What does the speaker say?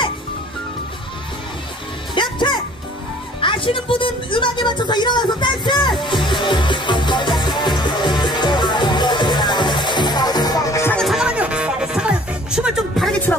몇 회? 아시는 분은 음악에 맞춰서 일어나서 댄스! 잠깐만요. 잠깐만요. 춤을 좀 다르게 추라고.